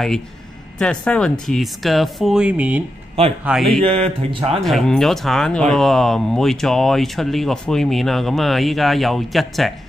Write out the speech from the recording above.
係即係 70s 嘅灰面。係呢隻停產嘅，停咗產㗎咯喎，唔會再出呢個灰面啦。咁啊，依家有一隻。